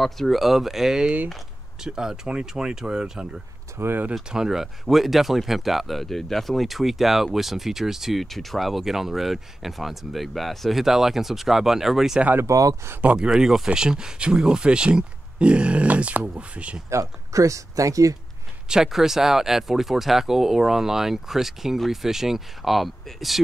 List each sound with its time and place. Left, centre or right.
0.0 s speech: centre
3.7 s speech: right
4.3 s speech: centre
12.4 s speech: right
13.0 s speech: right
13.3 s speech: centre
16.9 s speech: right
18.7 s speech: centre